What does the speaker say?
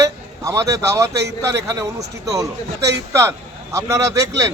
আমাদের দাওয়াতে ইফতার এখানে অনুষ্ঠিত হলো। ইফতার আপনারা দেখলেন।